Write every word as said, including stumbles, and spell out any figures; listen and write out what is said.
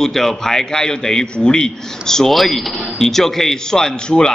的排开又等于浮力，所以你就可以算出来。